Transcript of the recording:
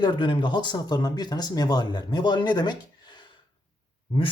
Döneminde halk sınıflarından bir tanesi mevaliler. Mevali ne demek?